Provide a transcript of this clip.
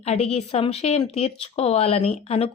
అడిగి సంశయం తీర్చుకోవాలని.